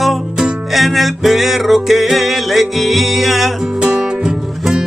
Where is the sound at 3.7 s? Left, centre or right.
Centre.